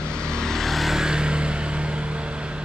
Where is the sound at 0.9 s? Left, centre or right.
Centre.